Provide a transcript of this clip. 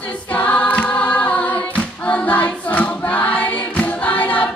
The sky, a light so bright it will light up.